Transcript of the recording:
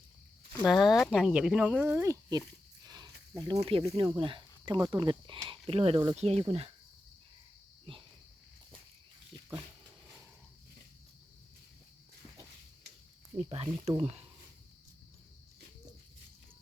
เบิดยางเหยียบอีพี่น้องเอ้ยเห็ด ไหลลงมาเพียบเลยพี่น้องคุณนะทั้งหมดต้นก็เป็นรอยดอกเราเคลียร์อยู่คุณนะ นี่ เก็บก่อน มีปานมีตูม